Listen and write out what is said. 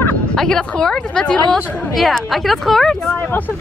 Had je dat gehoord? Met die roze... Ja, had je dat gehoord? Ja, hij was een